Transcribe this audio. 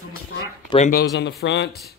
Brembo's on the front.